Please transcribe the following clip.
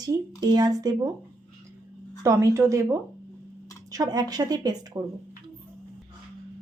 পেঁয়াজ দেব, টমেটো দেব, সব একসাথে পেস্ট করব।